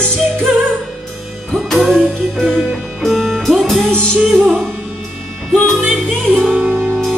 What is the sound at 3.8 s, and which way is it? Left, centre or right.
Music, centre.